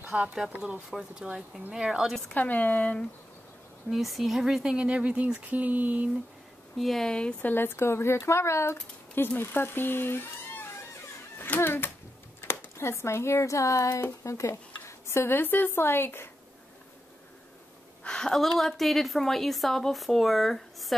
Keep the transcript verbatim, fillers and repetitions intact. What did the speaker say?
Popped up a little fourth of July thing there. I'll just come in and you see everything and everything's clean. Yay. So let's go over here. Come on, Rogue. Here's my puppy. That's my hair tie. Okay. So this is like a little updated from what you saw before. So